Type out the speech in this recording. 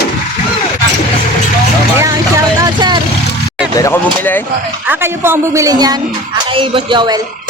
Ayan, shout out, sir. Pwede ako bumili eh. Ah, kayo po ang bumili niyan. Ah, kay Boss Joel.